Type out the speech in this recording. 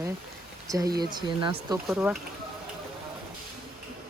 જઈએ છીએ નાસ્તો કરવા.